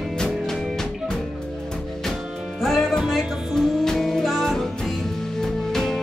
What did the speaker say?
Could ever make a fool out of me.